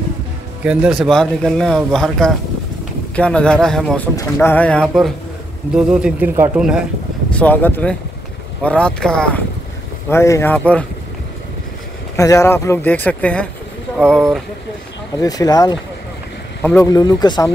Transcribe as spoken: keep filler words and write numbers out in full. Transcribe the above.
के अंदर से बाहर निकलना है और बाहर का क्या नज़ारा है। मौसम ठंडा है, यहाँ पर दो दो तीन तीन कार्टून है स्वागत में। और रात का भाई यहाँ पर नज़ारा आप लोग देख सकते हैं। और अभी फ़िलहाल हम लोग लुलु के सामने।